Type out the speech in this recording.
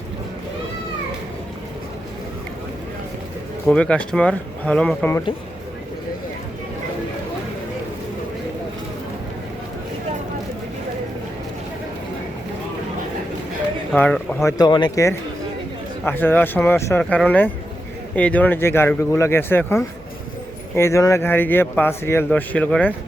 খুবই কাস্টমার ভালো মোটামুটি। আর হয়তো অনেকের আসা যাওয়ার সমস্যার কারণে এই ধরনের যে গাড়িগুলো গেছে এখন, এই ধরনের গাড়ি দিয়ে 5 রিয়াল 10 রিয়াল করে।